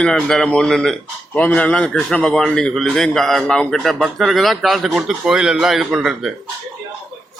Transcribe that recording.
தரம் ஒன்றுன்னு சுவாமிநாதன் கிருஷ்ண பகவான் நீங்கள் சொல்லுவீங்க. இங்கே அவங்ககிட்ட பக்தருக்கு தான் காசு கொடுத்து கோயிலெல்லாம் இது பண்ணுறது.